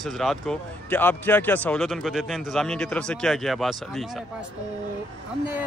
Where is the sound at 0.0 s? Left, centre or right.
Centre.